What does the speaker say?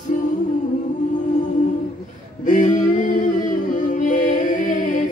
दिल में।